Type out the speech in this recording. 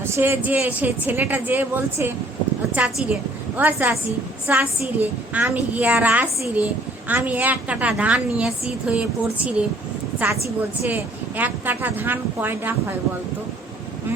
সে ছেলেটা যে বলছে চাচি রে, ও চাচি, চাচি রে, আমি কি আর আসি রে, আমি এক কাঠা ধান নিয়ে শীত হয়ে পড়ছি রে। চাচি বলছে, এক কাঠা ধান কয়টা হয় বলতো?